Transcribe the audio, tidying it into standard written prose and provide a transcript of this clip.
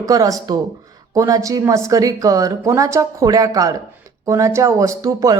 असतो. कोणाची मस्करी कर, कोणाच्या खोड्या काढ, कोणाच्या वस्तू पळ.